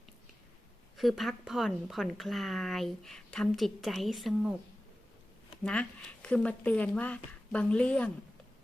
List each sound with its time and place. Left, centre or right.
0.9 s speech: centre
5.6 s speech: centre